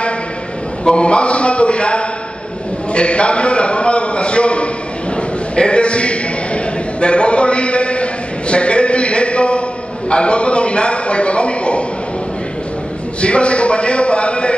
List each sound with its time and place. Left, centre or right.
0.8 s a man's voice: left
5.1 s a sound: left
13.2 s a man's voice: left